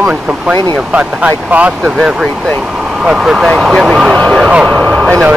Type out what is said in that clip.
Woman's complaining about the high cost of everything for Thanksgiving this year. Oh, I know.